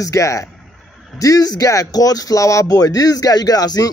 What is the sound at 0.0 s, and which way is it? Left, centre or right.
A man's voice, left.